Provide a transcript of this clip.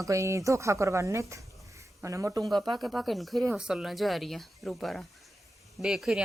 કંઈ ધોખા કરવાના નથી. અને મટુંગા પાકે પાકે ને ખરી હસલના જારિયા રૂપારા બે ખરી.